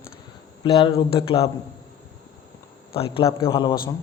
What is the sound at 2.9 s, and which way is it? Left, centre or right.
Speech, left.